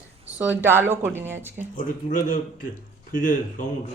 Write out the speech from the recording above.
So ডালও করিনি আজকে। ওটা তুলে দে ফ্রিজে সমুদ্র।